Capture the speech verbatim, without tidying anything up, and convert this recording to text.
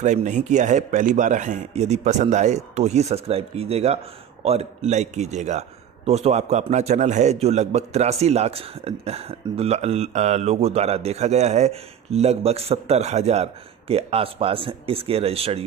Subscribe नहीं किया है, पहली बार हैं, यदि पसंद आए तो ही सब्सक्राइब कीजिएगा और लाइक कीजिएगा। दोस्तों, आपका अपना चैनल है जो लगभग तिरासी लाख लोगों द्वारा देखा गया है, लगभग सत्तर हज़ार के आसपास इसके रजिस्टर्ड।